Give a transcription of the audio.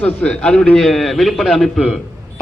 அதனுடைய வெளிப்படை அமைப்பு.